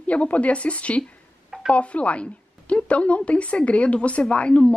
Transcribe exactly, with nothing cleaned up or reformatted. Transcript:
E eu vou poder assistir offline. Então não tem segredo, você vai no